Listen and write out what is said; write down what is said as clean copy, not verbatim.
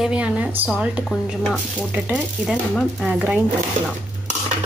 தேவையான சால்ட்டு கொஞ்சமாக போட்டுட்டு இதை நம்ம கிரைண்ட் பண்ணிக்கலாம்.